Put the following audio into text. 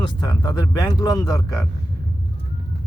সংস্থান, তাদের bank loan দরকার।